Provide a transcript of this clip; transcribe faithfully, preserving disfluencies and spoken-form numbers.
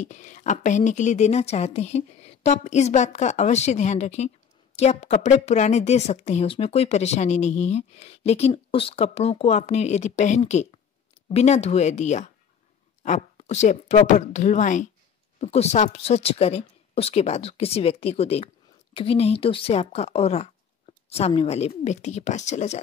आप पहनने के लिए देना चाहते हैं तो आप इस बात का अवश्य ध्यान रखें कि आप कपड़े पुराने दे सकते हैं, उसमें कोई परेशानी नहीं है, लेकिन उस कपड़ों को आपने यदि पहन के बिना धोए दिया, आप उसे प्रॉपर धुलवाएं, उनको साफ स्वच्छ करें, उसके बाद किसी व्यक्ति को दें, क्योंकि नहीं तो उससे आपका ऑरा सामने वाले व्यक्ति के पास चला जाता।